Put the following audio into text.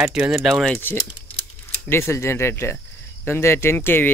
Battery வந்து down ஆயிடுச்சு. Diesel generator இது வந்து 10 kV.